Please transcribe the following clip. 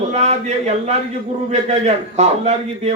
ಎಲ್ಲಾರಿಗೆ ಗುರು ಬೇಕಾಗ್ಯಾನ. ಎಲ್ಲಾರಿಗೆ.